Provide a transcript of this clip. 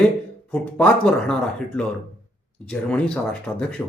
फुटपाथवर राहणारा हिटलर जर्मनीचा राष्ट्राध्यक्ष.